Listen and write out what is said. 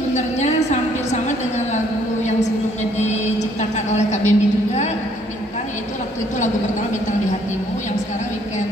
Sebenarnya hampir sama dengan lagu yang sebelumnya diciptakan oleh Kak Bemby juga, Bintang, yaitu waktu itu lagu pertama Bintang di Hatimu, yang sekarang We Can.